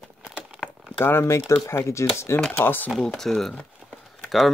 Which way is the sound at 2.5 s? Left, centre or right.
Left.